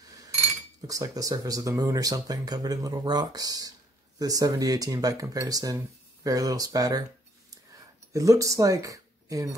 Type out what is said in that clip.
Looks like the surface of the moon or something, covered in little rocks. The 7018 by comparison, very little spatter. It looks like in